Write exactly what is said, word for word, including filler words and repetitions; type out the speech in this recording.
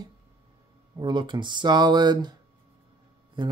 We're looking solid. And